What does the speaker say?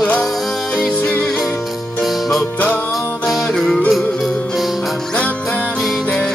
愛し求めるあなたに。